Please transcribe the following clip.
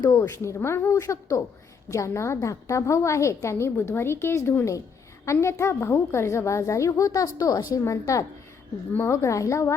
दोष निर्माण होऊ शकतो. ज्यांना धाकटा भाऊ आहे त्यांनी बुधवारी केस धुऊ नये, अन्यथा भाऊ कर्जबाजारी होत असतो असे म्हणतात. मग राहिला वार.